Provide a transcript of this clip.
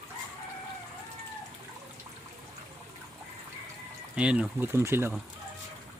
Ayan oh, gutom sila oh.